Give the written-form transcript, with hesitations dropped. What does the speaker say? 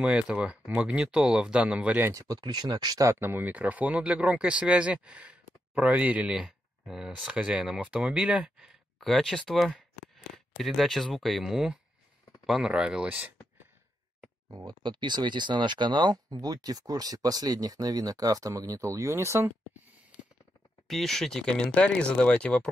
Этого магнитола в данном варианте подключена к штатному микрофону для громкой связи. Проверили с хозяином автомобиля. Качество передачи звука ему понравилось. Вот. Подписывайтесь на наш канал, будьте в курсе последних новинок автомагнитол Unison. Пишите комментарии, задавайте вопросы.